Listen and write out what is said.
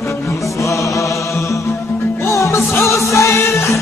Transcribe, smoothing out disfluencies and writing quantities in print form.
ومصحو سير.